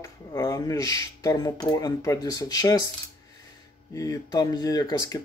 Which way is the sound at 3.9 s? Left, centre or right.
Centre.